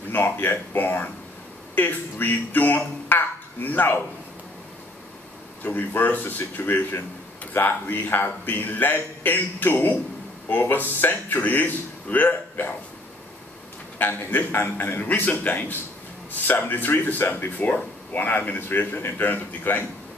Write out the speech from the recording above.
Not yet born, if we don't act now to reverse the situation that we have been led into over centuries, where, well, and in recent times, 73 to 74, one administration in terms of decline.